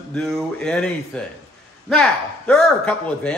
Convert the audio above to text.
Do anything. Now, there are a couple advantages.